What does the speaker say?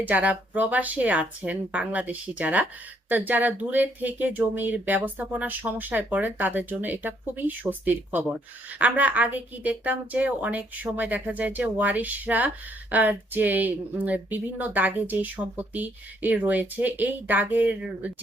যারা প্রবাসে আছেন, বাংলাদেশি যারা, তা যারা দূরে থেকে জমির ব্যবস্থাপনার সমস্যায় পড়েন, তাদের জন্য এটা খুবই স্বস্তির খবর। আমরা আগে কি দেখতাম যে অনেক সময় দেখা যায় যে ওয়ারিশরা যে বিভিন্ন দাগে যে সম্পত্তি রয়েছে, এই দাগের